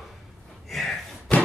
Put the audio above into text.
Yeah.